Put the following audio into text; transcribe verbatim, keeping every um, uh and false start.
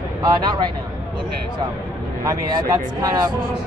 Uh, not right now. Okay. So, I mean, that's kind of.